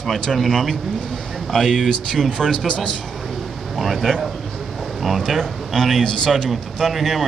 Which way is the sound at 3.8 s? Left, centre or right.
Centre.